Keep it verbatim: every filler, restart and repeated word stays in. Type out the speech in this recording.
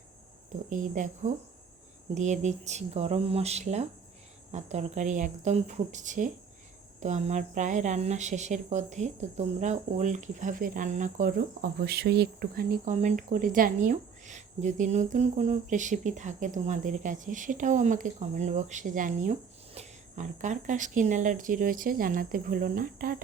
তো এই দেখো, দিয়ে দিচ্ছি গরম মশলা, আর তরকারি একদম ফুটছে। তো আমার প্রায় রান্না শেষের পথে। তো তোমরা ওল কিভাবে রান্না করো অবশ্যই একটুখানি কমেন্ট করে জানিও। যদি নতুন কোনো রেসিপি থাকে তোমাদের কাছে সেটাও আমাকে কমেন্ট বক্সে জানিও। আর কার কার স্কিন অ্যালার্জি রয়েছে জানাতে ভুলো না। টাটা।